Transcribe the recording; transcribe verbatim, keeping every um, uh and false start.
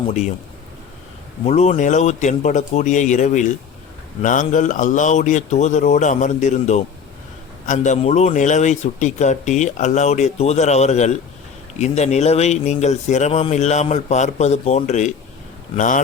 முடியும். முழு நிலவு தென்படக்கூடிய இரவில் நாங்கள் அல்லாஹ்வுடைய தூதரோடு அமர்ந்திருந்தோம். அந்த முழு நிலவை சுட்டிக்காட்டி அல்லாஹ்வுடைய தூதர் அவர்கள், இந்த நிலவை நீங்கள் சிரமம் இல்லாமல் பார்ப்பது போன்று.